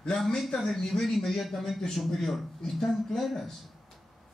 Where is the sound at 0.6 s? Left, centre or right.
Centre.